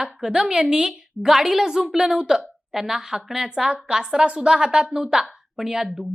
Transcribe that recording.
कदम यांनी गाडीला झुंपलं नव्हतं, त्यांना हाकण्याचा कासरा सुद्धा हातात नव्हता. पण या दोन्ही